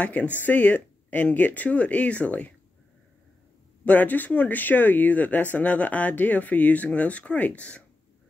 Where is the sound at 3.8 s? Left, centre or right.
Left.